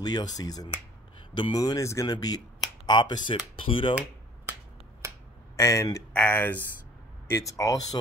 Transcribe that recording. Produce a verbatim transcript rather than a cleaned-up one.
Leo season. The moon is gonna be opposite Pluto, and as it's also